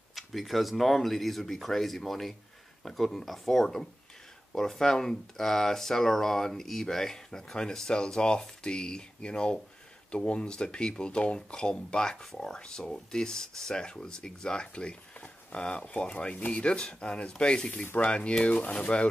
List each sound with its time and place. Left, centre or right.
0.1 s speech: centre; by 19.0 s left